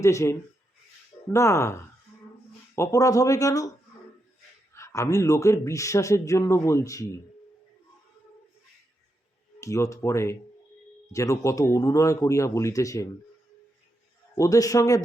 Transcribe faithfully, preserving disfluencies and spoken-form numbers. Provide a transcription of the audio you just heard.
বলিতেছেন, না, অপরাধ হবে কেন? আমি লোকের বিশ্বাসের জন্য বলছি। কিয়ৎ পরে যেন কত অনুনয় করিয়া বলিতেছেন, ওদের সঙ্গে।